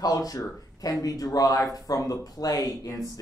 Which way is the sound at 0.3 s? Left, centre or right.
Left.